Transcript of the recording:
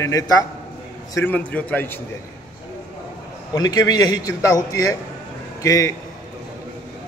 नेता श्रीमंत ज्योतिरादित्य सिंधिया जी, उनकी भी यही चिंता होती है कि।